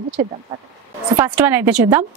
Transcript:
చూద్దాం. So first one అయితే చూద్దాం.